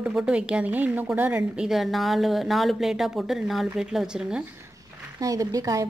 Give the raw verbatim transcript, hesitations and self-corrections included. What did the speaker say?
போட்டு போட்டு வைக்காதீங்க. இன்னும் கூட ரெண்டு இதை நாலு நாலு பிளேட்டாக போட்டு நாலு பிளேட்டில் வச்சுருங்க. நான் இதை அப்படியே காய.